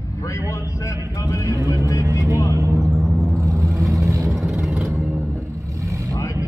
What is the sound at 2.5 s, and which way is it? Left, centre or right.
Vehicle, right.